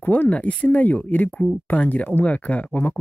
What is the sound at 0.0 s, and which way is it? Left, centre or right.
Speech, left.